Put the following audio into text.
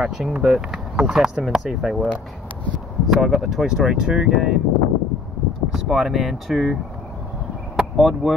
Scratching, but we'll test them and see if they work. So I got the Toy Story 2 game, Spider-Man 2, Oddworld.